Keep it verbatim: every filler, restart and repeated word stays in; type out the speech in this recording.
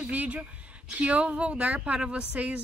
Vídeo que eu vou dar para vocês.